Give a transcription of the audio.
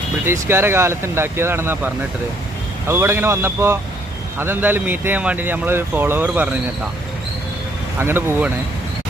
ബ്രിട്ടീഷുകാരെ കാലത്ത് ഉണ്ടാക്കിയതാണെന്നാണ് പറഞ്ഞിട്ടത്. അപ്പോൾ ഇവിടെ ഇങ്ങനെ വന്നപ്പോൾ അതെന്തായാലും മീറ്റ് ചെയ്യാൻ വേണ്ടി നമ്മളൊരു ഫോളോവർ പറഞ്ഞു കേട്ടോ, അങ്ങോട്ട് പോവുകയാണ്.